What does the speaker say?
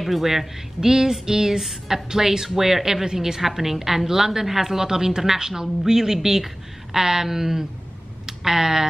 Everywhere. This is a place where everything is happening, and London has a lot of international, really big